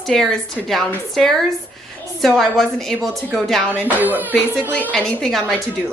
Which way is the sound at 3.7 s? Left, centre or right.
Right.